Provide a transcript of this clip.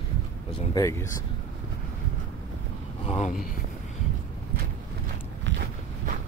Was in Vegas.